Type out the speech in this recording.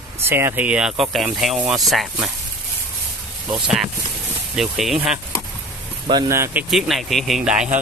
Xe thì có kèm theo sạc nè, bộ sạc điều khiển ha. Bên cái chiếc này thì hiện đại hơn.